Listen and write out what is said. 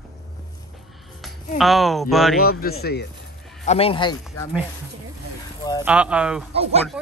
Oh, buddy. You love to see it. I mean, hey. I mean, Uh-oh. Oh, wait.